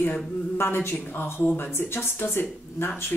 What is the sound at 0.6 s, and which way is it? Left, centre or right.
Speech, left.